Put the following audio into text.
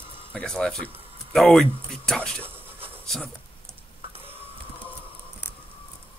I guess I'll have to... Oh, he dodged it. Son of a...